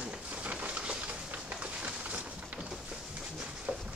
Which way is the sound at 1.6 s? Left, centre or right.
Right.